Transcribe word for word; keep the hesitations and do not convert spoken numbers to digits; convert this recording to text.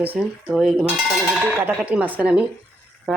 তো এই মাঝখানে কিন্তু কাটাকাটি মাঝখানে আমি।